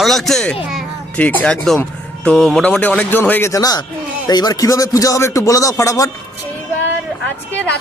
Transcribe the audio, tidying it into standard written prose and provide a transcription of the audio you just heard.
ভালো লাগছে? ঠিক একদম। তো মোটামুটি অনেকজন হয়ে গেছে না? তো এবার কিভাবে পূজা হবে একটু বলে দাও ফটাফট। এইবার আজকে।